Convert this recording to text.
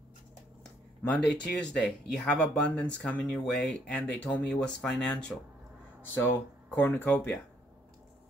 Monday, Tuesday, you have abundance coming your way, and they told me it was financial. So, cornucopia.